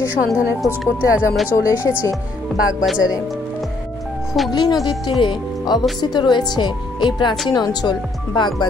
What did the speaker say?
সন্ধানের খোঁজ করতে আজ আমরা চলে এসেছি বাগবাজারে। হুগলি নদীর তীরে অবস্থিত রয়েছে এই প্রাচীন অঞ্চল বাগবাজার।